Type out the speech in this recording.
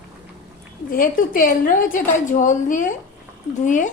যেহেতু তেল রয়েছে তাই ঝোল দিয়ে ধুয়ে।